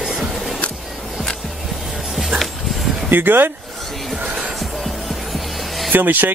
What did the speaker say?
You good? Feel me shake?